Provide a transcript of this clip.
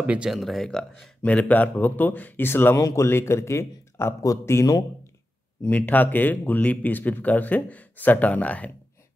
बेचैन रहेगा। मेरे प्यार भक्तों, इस लवंग को लेकर के आपको तीनों मीठा के गुल्ली पे इस प्रकार से सटाना है।